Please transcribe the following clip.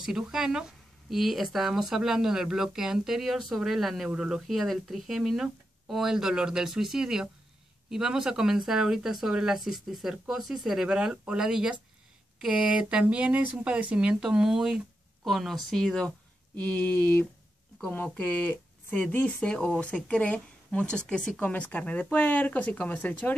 Cirujano, y estábamos hablando en el bloque anterior sobre la neurología del trigémino o el dolor del suicidio. Y vamos a comenzar ahorita sobre la cisticercosis cerebral o ladillas, que también es un padecimiento muy conocido y como que se dice o se cree muchos que si comes carne de puerco, si comes el chorizo.